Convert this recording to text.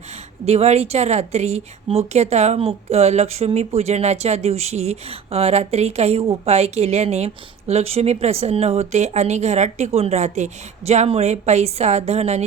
दिवाळीच्या रात्री मुख्यतः लक्ष्मीपूजनाच्या दिवशी रात्री काही उपाय केल्याने लक्ष्मी प्रसन्न होते आणि घरात टिकून राहते, ज्यामुळे पैसा, धन आणि